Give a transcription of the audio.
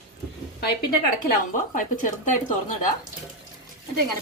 പൈപ്പിന്റെ കടക്കിലാവുമ്പോൾ പൈപ്പ് ചെറുതായിട്ട് തുറന്നിടുക. എന്നിട്ട് ഇങ്ങനെ.